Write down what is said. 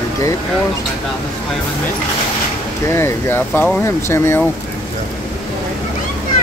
Gate for us? Right down this way with me. Okay, we gotta follow him, Samuel.